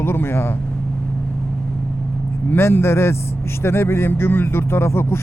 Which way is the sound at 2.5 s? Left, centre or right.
Left.